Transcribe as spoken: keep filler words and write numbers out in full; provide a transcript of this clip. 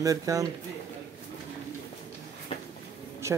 American.